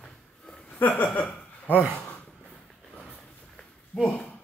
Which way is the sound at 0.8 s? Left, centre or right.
Left.